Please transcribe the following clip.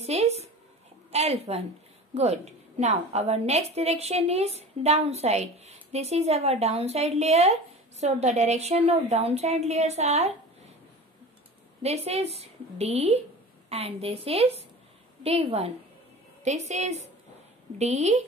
This is L1. Good. Now our next direction is downside. This is our downside layer. So the direction of downside layers are, this is D and this is D1. This is D.